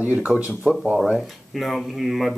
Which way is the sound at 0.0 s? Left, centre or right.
Right.